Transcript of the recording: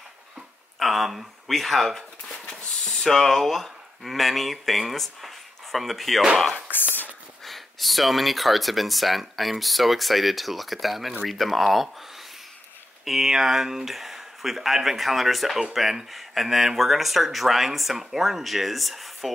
We have so many things from the P.O. Box. So many cards have been sent. I am so excited to look at them and read them all. And we have advent calendars to open, and then we're gonna start drying some oranges.